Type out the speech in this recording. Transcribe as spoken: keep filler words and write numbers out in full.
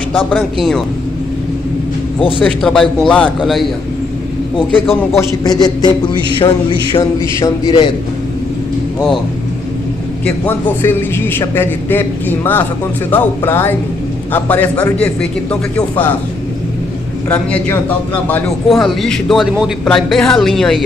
Tá branquinho, ó. Vocês trabalham com laca, olha aí, ó. Por que que eu não gosto de perder tempo lixando, lixando, lixando direto? Ó. Porque quando você lixa, perde tempo, que em massa, quando você dá o prime, aparece vários defeitos. Então o que é que eu faço? Pra mim adiantar o trabalho, eu corro a lixa e dou uma de mão de prime bem ralinha aí.